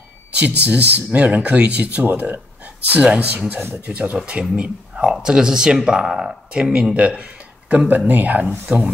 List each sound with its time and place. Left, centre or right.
0.7 s speech: right